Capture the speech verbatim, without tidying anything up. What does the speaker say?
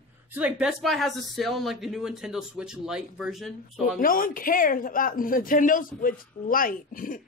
She's like, Best Buy has a sale on like the new Nintendo Switch Lite version. So I'm no one cares about Nintendo Switch Lite.